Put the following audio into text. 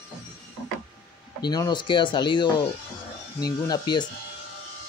Y no nos queda salido ninguna pieza.